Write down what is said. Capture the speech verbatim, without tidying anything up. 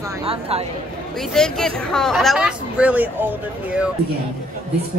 I'm tired. We did get home. That was really old of you. Again, this.